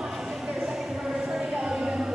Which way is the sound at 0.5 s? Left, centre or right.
Centre.